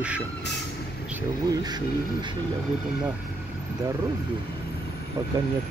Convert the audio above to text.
Выше. Все выше и выше я выйду на дорогу, пока не.